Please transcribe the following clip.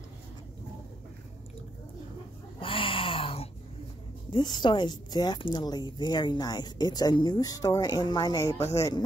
Wow. This store is definitely very nice. It's a new store in my neighborhood.